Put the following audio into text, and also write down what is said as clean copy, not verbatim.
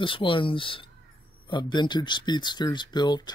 This one's a vintage Speedsters built.